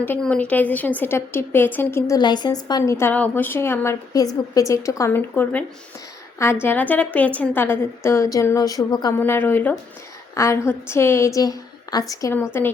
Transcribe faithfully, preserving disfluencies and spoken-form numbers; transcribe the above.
Content monetization set আপটি পেয়েছেন কিন্তু licence পাননি, তারা অবশ্যই আমার ফেসবুক পেজে একটু কমেন্ট করবেন। আর যারা যারা পেয়েছেন তাদের তো জন্য শুভকামনা রইল। আর হচ্ছে এই যে আজকের মতন।